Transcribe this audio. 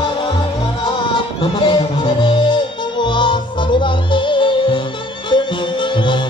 Mañana que vengo a saludarte.